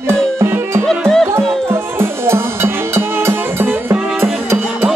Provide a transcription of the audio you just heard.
Como tu auxilio.